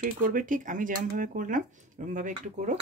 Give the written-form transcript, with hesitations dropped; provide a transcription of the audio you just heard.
করবে ঠিক আমি যেরমভাবে করলাম ওরমভাবে একটু করো।